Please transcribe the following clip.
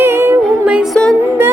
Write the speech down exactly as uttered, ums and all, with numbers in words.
உம்மை சொந்த.